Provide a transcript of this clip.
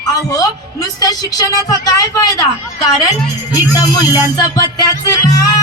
अहो, नुसत्या शिक्षणाचा काय फायदा, कारण इथं मूल्यांचा पत्त्याच.